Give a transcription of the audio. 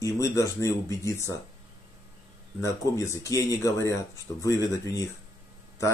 И мы должны убедиться, на каком языке они говорят, чтобы выведать у них.